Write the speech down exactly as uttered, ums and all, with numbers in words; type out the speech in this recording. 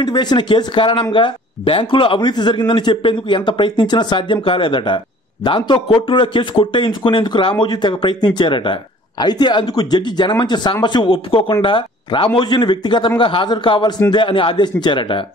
వేసిన కేసు కారణంగా బ్యాంకులో అవినీతి జరిగిందని చెప్పేందుకు ఎంత ప్రయత్నించినా సాధ్యం కాలేదట. దాంతో కోర్టులో కేసు కొట్టేయించుకునేందుకు రామోజీ తెగ ప్రయత్నించారట. అయితే అందుకు జడ్జి జనమంచి సాంబశివ్ ఒప్పుకోకుండా రామోజీని వ్యక్తిగతంగా హాజరు కావాల్సిందే అని ఆదేశించారట.